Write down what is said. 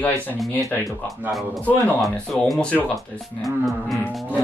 害者に見えたりとか、なるほど。そういうのがね、すごい面白かったですね。うん。